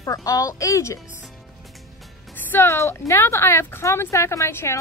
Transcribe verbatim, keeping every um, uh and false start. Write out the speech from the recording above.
For all ages. So now that I have comments back on my channel,